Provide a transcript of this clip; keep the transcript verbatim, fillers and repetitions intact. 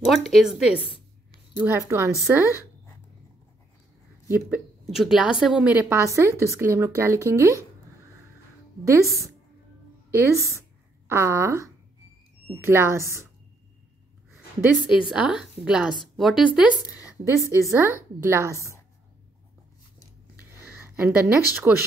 What is this? You have to answer. ये जो glass है वो मेरे पास है, तो इसके लिए हम लोग क्या लिखेंगे? This is a glass. This is a glass. What is this? This is a glass. And the next question.